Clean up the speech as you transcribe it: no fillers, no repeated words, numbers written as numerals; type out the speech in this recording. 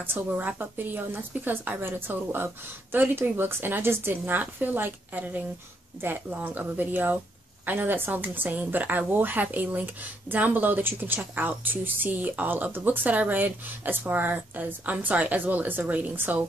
October wrap-up video, and that's because I read a total of 33 books and I just did not feel like editing that long of a video. I know that sounds insane, but I will have a link down below that you can check out to see all of the books that I read as far as, as well as the rating. So